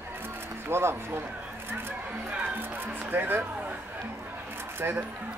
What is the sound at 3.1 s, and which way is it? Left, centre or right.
Speech, right.